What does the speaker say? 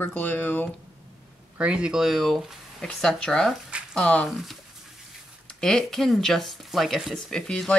Glue, crazy glue, etc. It can just, like, if you